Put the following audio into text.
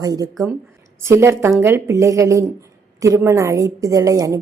இருக்கும். சிலர் தங்கள் பிள்ளைகளின் திருமண அழைப்பிதழை.